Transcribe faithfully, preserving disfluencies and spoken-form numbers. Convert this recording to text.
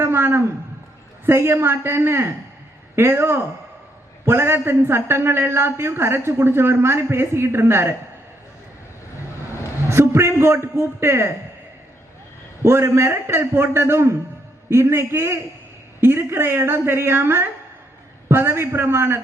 பிரமாணம் செய்ய மாட்டேன்னு ஏதோ உலகத்தின் சட்டங்கள் எல்லாத்தையும் கரைச்சு குடிச்சவர் மாதிரி பேசிக்கிட்டு இருந்தாரு. சுப்ரீம் கோர்ட் கூப்பிட்டு ஒரு மிரட்டல் போட்டதும் இன்னைக்கு இருக்கிற இடம் தெரியாம பதவி பிரமாண.